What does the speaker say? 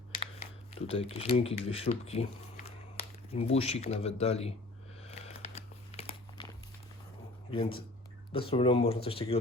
Tutaj jakieś linki, dwie śrubki. Imbusik nawet dali. Więc bez problemu można coś takiego.